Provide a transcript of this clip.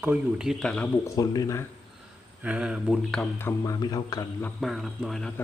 ก็อยู่ที่แต่ละบุคคลด้วยนะ บุญกรรมทำมาไม่เท่ากัน รับมากรับน้อยแล้วแต่